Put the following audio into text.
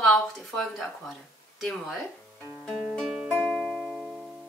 Braucht ihr folgende Akkorde: D-Moll,